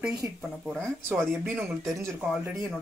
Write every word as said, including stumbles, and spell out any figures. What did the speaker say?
Pre heat பண்ண போகிறேன். So அது எப்படின்னு உங்களுக்கு தெரிஞ்சிருக்கும் ஆல்ரெடி. என்னோட.